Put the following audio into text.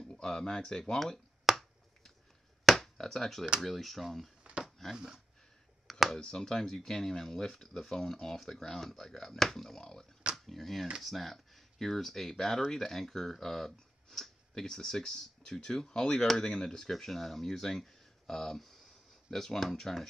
MagSafe wallet. That's actually a really strong magnet, because sometimes you can't even lift the phone off the ground by grabbing it from the wallet. In your hand, snap. Here's a battery, the Anker, I think it's the 622. I'll leave everything in the description that I'm using. This one I'm trying to